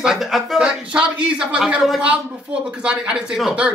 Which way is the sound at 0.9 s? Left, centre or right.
Centre.